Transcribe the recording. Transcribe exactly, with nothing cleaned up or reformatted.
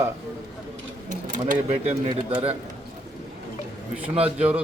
ಮನೆಗೆ ಭೇಟಿಯನ್ನು ನೀಡಿದ್ದಾರೆ. ವಿಶ್ವನಾಥ್ಜಿಯವರು.